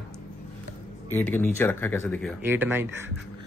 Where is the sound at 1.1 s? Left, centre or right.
Centre.